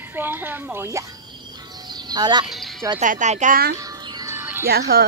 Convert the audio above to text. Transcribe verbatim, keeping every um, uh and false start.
方向望一。好啦，再帶大家入去。